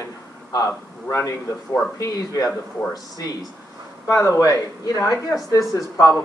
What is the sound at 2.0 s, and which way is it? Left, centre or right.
Speech, left.